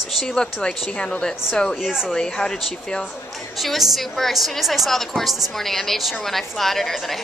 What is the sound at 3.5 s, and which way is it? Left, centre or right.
A woman's voice, centre.